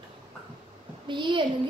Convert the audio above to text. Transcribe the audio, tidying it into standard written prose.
B അല്ലെങ്കിൽ.